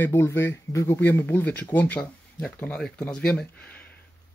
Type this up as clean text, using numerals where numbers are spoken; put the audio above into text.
Bulwy, wykopujemy bulwy czy kłącza, jak to nazwiemy.